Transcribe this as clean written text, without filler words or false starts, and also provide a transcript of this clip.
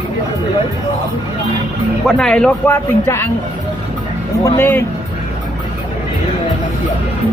Con này nó qua tình trạng con lê.